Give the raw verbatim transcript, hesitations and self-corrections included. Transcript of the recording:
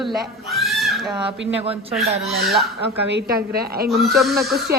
പിന്നെ ಕೊಂಚೊಂಡಾರಲ್ಲ okay weight ಆಗ್ರೆ. ಹೆಂಗೆ ಚೊಮ್ಮೆ ಖುಷಿ.